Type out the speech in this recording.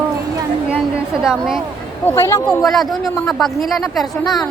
Yan dun sa dami. Okay lang kung wala doon yung mga bag nila na personal.